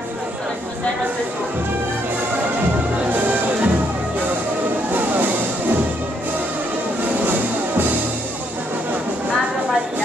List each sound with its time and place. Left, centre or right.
3.1 s music: right
4.9 s music: right